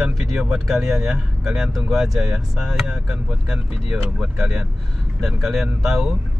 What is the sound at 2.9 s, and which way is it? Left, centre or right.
Speech, centre.